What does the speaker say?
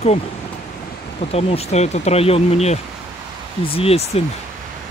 Потому что этот район мне известен.